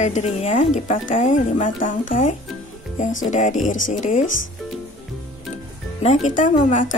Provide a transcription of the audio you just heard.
Seledrinya dipakai 5 tangkai yang sudah diiris-iris. Nah, kita memakai